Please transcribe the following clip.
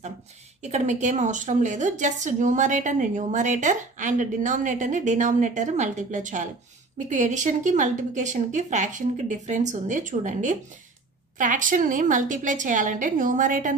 ఇక్కడ మీకేం అవసరం లేదు, just న్యూమరేటర్ని numerator and డినామినేటర్ని denominator multiply చేయాలి. మీకు ఎడిషన్కి మల్టిప్లికేషన్కి ఫ్రాక్షన్కి డిఫరెన్స్ ఉంది చూడండి. ఫ్రాక్షన్ని మల్టిప్లై చేయాలంటే న్యూమరేటర్.